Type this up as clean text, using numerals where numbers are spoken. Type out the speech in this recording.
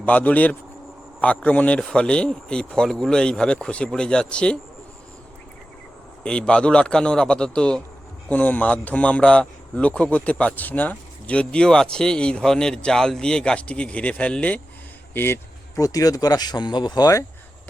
বাদুড়ের আক্রমণের ফলে এই ফলগুলো এইভাবে খসে পড়ে যাচ্ছে। এই বাদুড় আটকানোর আপাতত কোনো মাধ্যম আমরা লক্ষ্য করতে পারছি না। যদিও আছে, এই ধরনের জাল দিয়ে গাছটিকে ঘিরে ফেললে এর প্রতিরোধ করা সম্ভব হয়।